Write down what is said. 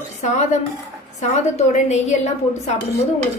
சாதத்தோட நெய்யெல்லாம் போட்டு சாப்பிடும்போது உங்களுக்கு